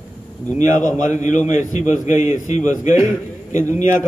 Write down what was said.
दुनिया अब हमारे दिलों में ऐसी बस गई, ऐसी बस गई कि दुनिया का।